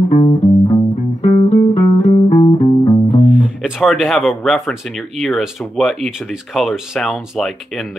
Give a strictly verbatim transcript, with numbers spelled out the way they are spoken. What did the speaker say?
It's hard to have a reference in your ear as to what each of these colors sounds like in the